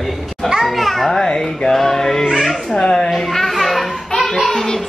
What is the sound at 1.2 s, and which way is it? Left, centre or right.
Music, left.